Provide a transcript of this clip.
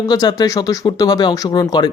যাত্রায় স্বতঃস্ফূর্তভাবে অংশগ্রহণ করেন।